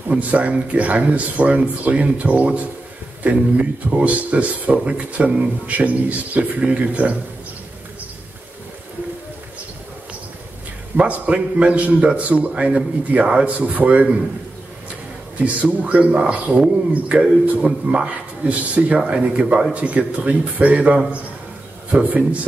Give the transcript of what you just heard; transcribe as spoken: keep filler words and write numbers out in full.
Und seinem geheimnisvollen frühen Tod den Mythos des verrückten Genies beflügelte. Was bringt Menschen dazu, einem Ideal zu folgen? Die Suche nach Ruhm, Geld und Macht ist sicher eine gewaltige Triebfeder für Vincent.